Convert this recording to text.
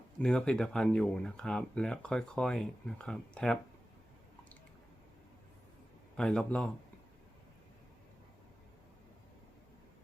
เนื้อผลิตภัณฑ์อยู่นะครับ และค่อยๆนะครับ แท็บ ไปรอบๆ